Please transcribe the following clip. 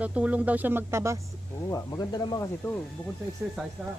Tutulong daw siya magtabas. Oo nga, maganda naman kasi ito. Bukod sa exercise, na.